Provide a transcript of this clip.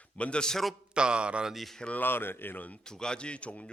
먼저 새롭다라는 이 헬라어에는 두 가지 종류.